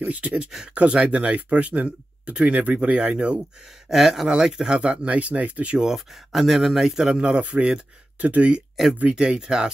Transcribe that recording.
Really strange, because I'm the knife person and between everybody I know. And I like to have that nice knife to show off, and then a knife that I'm not afraid to do everyday tasks.